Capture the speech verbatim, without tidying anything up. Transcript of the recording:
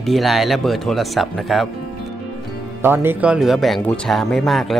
ดีไลน์และเบอร์โทรศัพท์นะครับ ตอนนี้ก็เหลือแบ่งบูชาไม่มากแล้ว